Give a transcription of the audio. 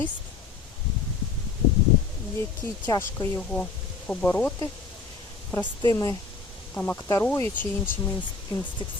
Лист, який тяжко його побороти простими там актарою чи іншими.